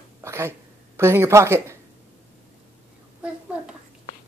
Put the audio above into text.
Okay, put it in your pocket. Where's my pocket?